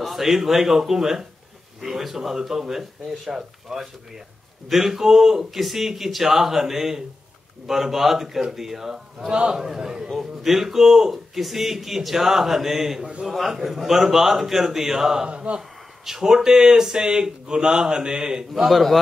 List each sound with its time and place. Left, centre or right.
0.0 s a man's voice: centre
5.6 s a man's voice: centre
9.3 s speech: right
9.6 s a man's voice: centre
15.2 s speech: right
16.1 s speech: centre
18.5 s a man's voice: centre